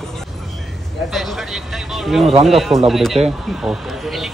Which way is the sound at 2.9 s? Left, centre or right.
Centre.